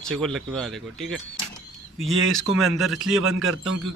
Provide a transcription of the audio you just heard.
बच्चे को लकवे वाले को, ठीक है। ये इसको मैं अंदर इसलिए बंद करता हूँ क्योंकि।